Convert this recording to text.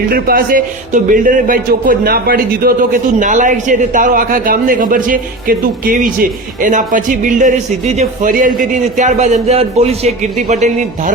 Builder પાસે, તો બિલ્ડરે ભાઈ ચોખ્ખો જ ના પાડી દીધો હતો કે તું નાલાયક છે, તે તારો આખા ગામને ખબર છે કે તું કેવી છે. એના પછી બિલ્ડરે સીધી જે ફરિયાદ કરી અને ત્યારબાદ અમદાવાદ પોલીસે કીર્તિ પટેલની.